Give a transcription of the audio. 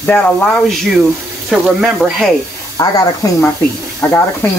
That allows you to remember, hey, I got to clean my feet. I got to clean.